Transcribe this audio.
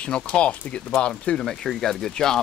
Cost to get the bottom too to make sure you got a good job.